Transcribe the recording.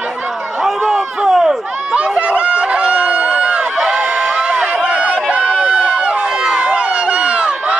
Vai, Monfe!